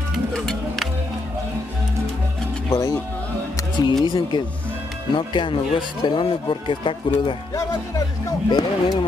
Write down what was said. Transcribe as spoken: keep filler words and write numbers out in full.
Por ahí, si dicen que no quedan los huesos pelones porque está cruda. Pero miren.